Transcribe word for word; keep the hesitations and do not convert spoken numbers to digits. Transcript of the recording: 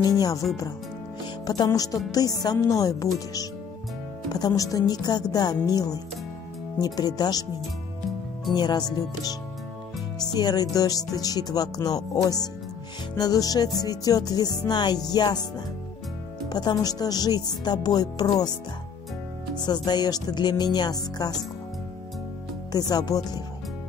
Меня выбрал, потому что ты со мной будешь, потому что никогда, милый, не предашь меня, не разлюбишь. Серый дождь стучит в окно осень, на душе цветет весна, ясно, потому что жить с тобой просто. Создаешь ты для меня сказку, ты заботливый.